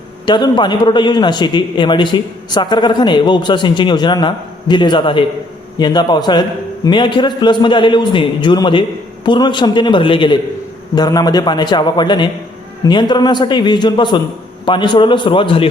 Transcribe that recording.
त्यातून पाणीपुरवठा योजना, शेती, MIDC, साखर कारखाने व उपसा सिंचन योजनांना दिले जात आहे. यंदा पावसाळ्यात मे अखेरच प्लसमध्ये आलेले उजनी जूनमध्ये पूर्ण क्षमतेने भरले गेले. धरणामध्ये पाण्याची आवक वाढल्याने नियंत्रणासाठी 20 जूनपासून पाणी सोडायला सुरुवात झाली.